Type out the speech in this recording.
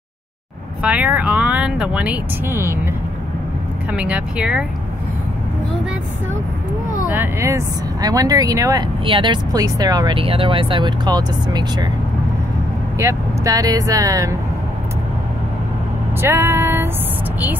Fire on the 118 coming up here. Whoa, that's so cool. That is. I wonder, you know what? Yeah, there's police there already. Otherwise, I would call just to make sure. Yep, that is just east.